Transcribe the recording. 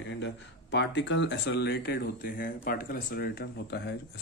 And particle accelerated होते हैं, particle accelerator होता है।